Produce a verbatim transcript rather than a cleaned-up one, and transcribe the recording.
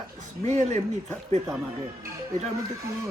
Smell এমনি থা- পেতাম আগে, এটার মধ্যে কোনো।